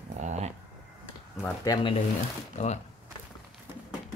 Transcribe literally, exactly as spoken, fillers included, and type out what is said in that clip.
Đấy. Và tem bên đây nữa các bạn.